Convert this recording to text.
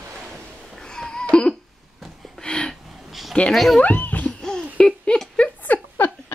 Getting ready.